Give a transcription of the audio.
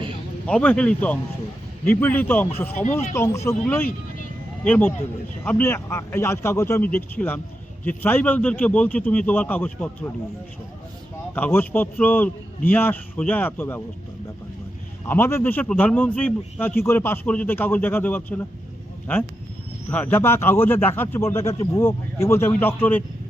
অবহেলিত অংশ, নিপীড়িত অংশ, সমস্ত অংশগুলোই এর মধ্যে রয়েছে। আপনি এই আজ কাগজে আমি দেখছিলাম যে ট্রাইবালদেরকে বলছে তুমি তোমার কাগজপত্র নিয়ে এসো। কাগজপত্র নিয়ে আস সোজা এত ব্যবস্থা ব্যাপার নয়। আমাদের দেশের প্রধানমন্ত্রী কী করে পাশ করে যেতে কাগজ দেখাতে পারছে না। হ্যাঁ, যা বা কাগজে দেখাচ্ছে, বড় দেখাচ্ছে ভুয়ো, কে বলছে আমি ডক্টরেট।